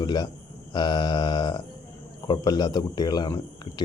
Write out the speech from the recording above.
കുഴപ്പമില്ലാത്ത കുട്ടികളാണ് കിട്ടി.